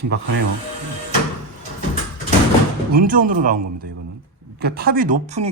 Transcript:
신박하네요. 운전으로 나온 겁니다, 이거는. 그러니까 top이 높으니까.